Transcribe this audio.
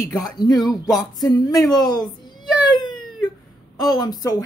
We got new rocks and minerals! Yay! Oh, I'm so